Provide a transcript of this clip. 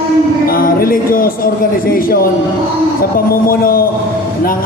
Religious organization sa pamumuno ng